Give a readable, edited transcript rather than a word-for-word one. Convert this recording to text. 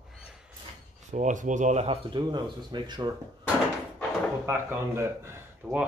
So I suppose all I have to do now is just make sure I put back on the wash.